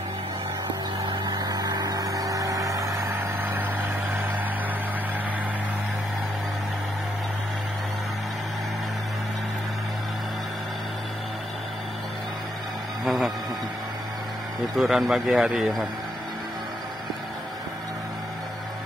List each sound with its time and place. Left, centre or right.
1.0 s vehicle: right
3.2 s vehicle: right
13.0 s a sound: centre
14.8 s speech: centre